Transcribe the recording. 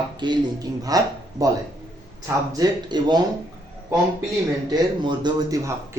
ভার্বকে linking verb বলে। Subject এবং কমপ্লিমেন্টের মধ্যবর্তী ভাবকে।